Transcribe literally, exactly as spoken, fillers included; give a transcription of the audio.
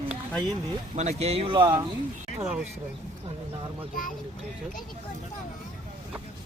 అయ్యింది. మన కేయూలో. అది అవసరం, అది normal general literature.